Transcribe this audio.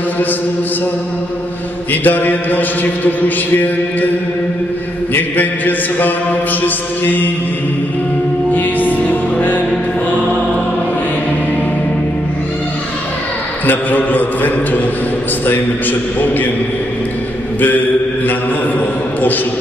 Chrystusa i dar jedności w Duchu Świętym niech będzie z wami wszystkimi. I z duchem Twoim. Na progu Adwentu stajemy przed Bogiem, by na nowo poszukać.